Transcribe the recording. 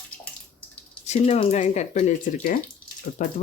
சின்ன வெங்காயம் கட் பண்ணி வச்சுருக்கேன். ஒரு 10.